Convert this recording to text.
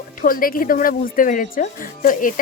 ঠোল দেখেই তোমরা বুঝতে পেরেছো। তো এটা।